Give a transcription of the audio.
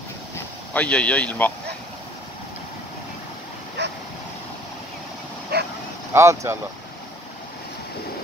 اي اي اي الماء. انت يلا.